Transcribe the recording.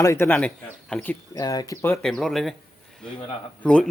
แล้วอินเตอร์นันนี่หันคิดเปิดเต็มรถเลยนี่ ลุยมาแล้วครับ ลุย